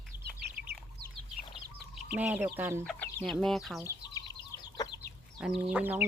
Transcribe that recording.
แม่เดียวกัน เนี่ยแม่เขา อันนี้น้อง